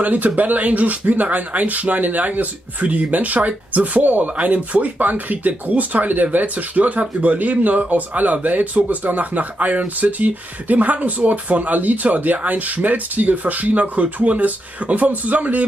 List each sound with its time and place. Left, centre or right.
0.0 s speech: right